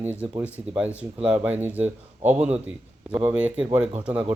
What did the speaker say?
যে পরিস্থিতি বা আইনশৃঙ্খলা বাহিনীর যে অবনতি, যেভাবে একের পর এক ঘটনা।